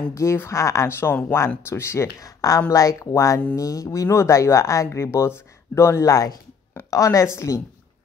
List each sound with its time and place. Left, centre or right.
0.1 s speech: left